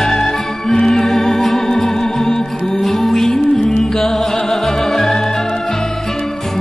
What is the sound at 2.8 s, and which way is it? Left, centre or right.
Music, centre.